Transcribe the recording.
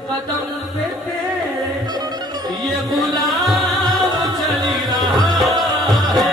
कदम पे तेरे ये गुलाम चली रहा है।